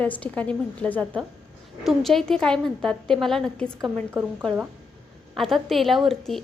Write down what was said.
बऱ्याच ठिकाणी म्हटलं जातं. तुमच्या इथे काय म्हणतात ते मला नक्कीच कमेंट करून कळवा. आता तेलावरती.